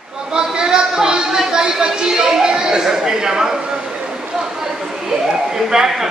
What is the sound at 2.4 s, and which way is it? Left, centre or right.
Speech, right.